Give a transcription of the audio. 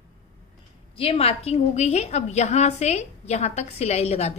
ये मार्किंग हो गई है। अब यहाँ से यहाँ तक सिलाई लगा दें।